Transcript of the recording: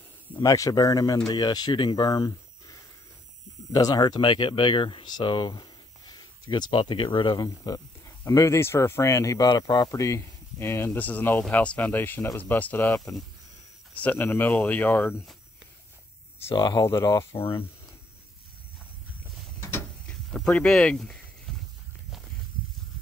I'm actually burying them in the shooting berm. Doesn't hurt to make it bigger, so it's a good spot to get rid of them. But I moved these for a friend. He bought a property, and this is an old house foundation that was busted up and sitting in the middle of the yard. So I hauled it off for him. They're pretty big.